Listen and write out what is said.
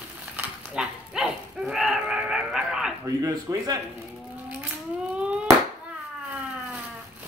Are you going to squeeze it?